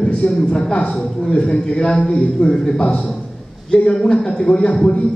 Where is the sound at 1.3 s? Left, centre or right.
Centre.